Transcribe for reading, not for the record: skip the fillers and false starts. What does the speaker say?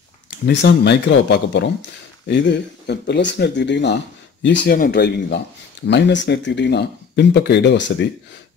Nissan மைக்ராவை பார்க்க போகிறோம். இது ப்ளஸ்ன்னு எடுத்துக்கிட்டிங்கன்னா ஈஸியான டிரைவிங் தான். மைனஸ்ன்னு எடுத்துக்கிட்டிங்கன்னா பின்பக்க இடவசதி.